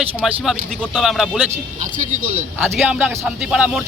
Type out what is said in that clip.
সময়সীমা বৃদ্ধি করতে হবে আমরা বলেছি। আজকে কি করলেন? আজকে আমরা শান্তিপাড়া মোড়।